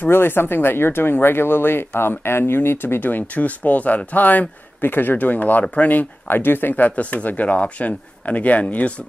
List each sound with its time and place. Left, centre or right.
0.1 s speech: left
3.0 s speech: left
6.2 s speech: left